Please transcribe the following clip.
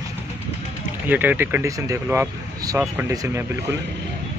ये ट्रैक्टर की कंडीशन देख लो आप, साफ कंडीशन में है बिल्कुल।